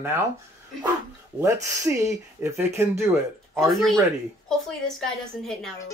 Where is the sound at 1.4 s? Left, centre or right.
Centre.